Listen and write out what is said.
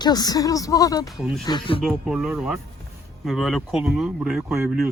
Asıyoruz bu arada. Onun dışında şurada hoparlör var. Ve böyle kolunu buraya koyabiliyorsun.